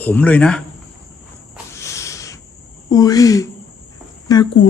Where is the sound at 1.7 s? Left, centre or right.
Centre.